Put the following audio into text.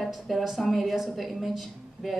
There are some areas of the image where